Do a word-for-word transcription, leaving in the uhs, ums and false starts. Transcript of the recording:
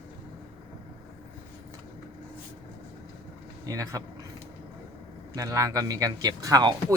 นี่นะครับ ด้านล่างก็มีการเก็บข้าว